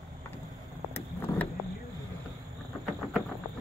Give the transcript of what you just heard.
10 years ago.